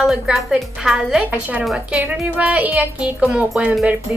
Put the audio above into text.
Holographic Palette. Eyeshadow aquí arriba y aquí, como pueden ver,